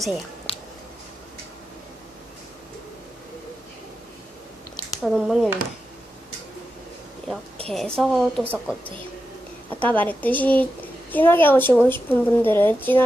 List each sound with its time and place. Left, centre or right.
5.0 s a woman's voice: centre
7.7 s a woman's voice: centre
9.6 s a woman's voice: centre